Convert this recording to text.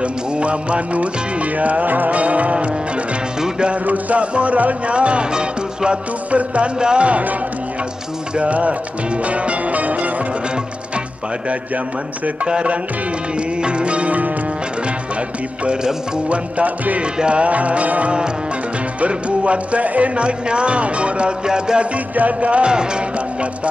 Semua manusia sudah rusak moralnya, itu suatu pertanda dunia sudah tua. Pada zaman sekarang ini, laki perempuan tak beda, berbuat seenaknya, moral tiada dijaga, melanggar.